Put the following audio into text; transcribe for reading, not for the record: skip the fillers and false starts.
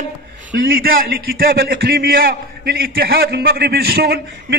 النداء للكتابة الإقليمية للاتحاد المغربي للشغل من.